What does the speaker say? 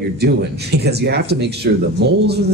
You're doing, because you have to make sure the moles are the